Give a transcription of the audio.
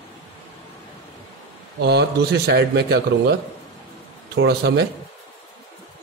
और दूसरी साइड में क्या करूँगा, थोड़ा सा मैं।